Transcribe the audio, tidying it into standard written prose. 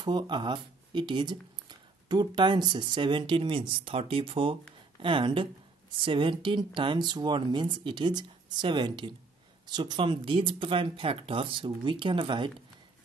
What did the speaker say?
4 are, it is 2 times 17 means 34 and 17 times 1 means it is 17. So from these prime factors we can write.